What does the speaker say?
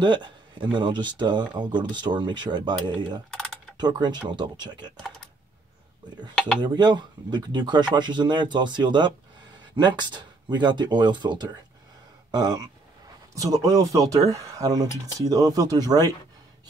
It, and then I'll go to the store and make sure I buy a torque wrench, and I'll double check it later. So there we go. The new crush washer's in there. It's all sealed up. Next, we got the oil filter. So the oil filter, I don't know if you can see, the oil filter's right